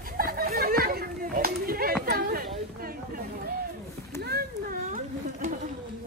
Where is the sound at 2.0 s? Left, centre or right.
Right.